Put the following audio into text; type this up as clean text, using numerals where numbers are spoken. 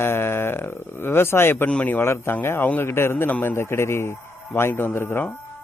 விவசாய பெண்மணி வளர்த்தாங்க. அவங்கக்கிட்ட இருந்து நம்ம இந்த கிடரி வாங்கிட்டு வந்திருக்கிறோம்.